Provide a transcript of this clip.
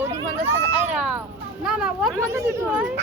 50 টাকা, এই নাও। না না, ওর 50 দিতে হয়।